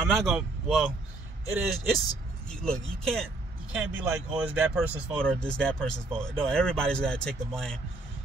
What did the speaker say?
I'm not gonna. Well, it is. It's look. You can't be like, oh, it's that person's fault or this that person's fault. No, everybody's got to take the blame.